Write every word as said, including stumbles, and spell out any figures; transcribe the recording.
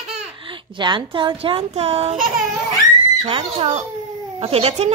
Gentle, gentle. Gentle. Okay, that's enough.